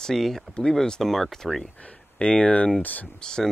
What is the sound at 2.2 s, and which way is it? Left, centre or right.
Speech, left.